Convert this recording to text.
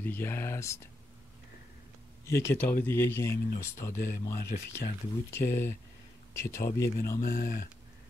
دیگه است. یه کتاب دیگه که همین استاد معرفی کرده بود که کتابی به نام.